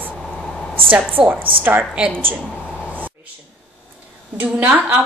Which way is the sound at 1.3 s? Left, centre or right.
Right.